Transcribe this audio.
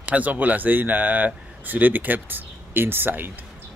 And some people are saying, should they be kept inside?